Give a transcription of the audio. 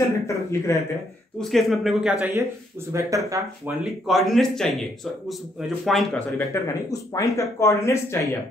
Vector लिख रहे थे तो उस केस में अपने को क्या चाहिए, उस वेक्टर का ओनली कोऑर्डिनेट्स चाहिए। सो उस जो पॉइंट का, सॉरी वेक्टर का नहीं, उस पॉइंट का कोऑर्डिनेट्स चाहिए।